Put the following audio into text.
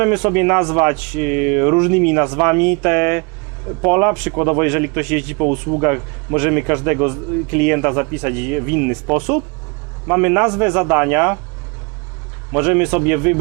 Możemy sobie nazwać różnymi nazwami te pola. Przykładowo, jeżeli ktoś jeździ po usługach, możemy każdego klienta zapisać w inny sposób. Mamy nazwę zadania. Możemy sobie wybrać.